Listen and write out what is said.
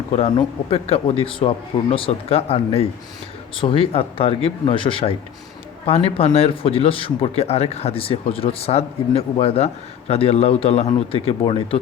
করানো অপেক্ষা অধিক সওয়াবপূর্ণ সদকা আর নেই। সহিহ আত-তারগিব 960। পানি পানের ফজিলত সম্পর্কে আরেক হাদিসে হজরত সাদ ইবনে উবায়দা রাদিয়াল্লাহু তাআলাহু থেকে বর্ণিত।